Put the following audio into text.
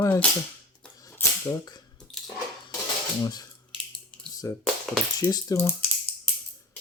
Так. Ось. Все прочистимо.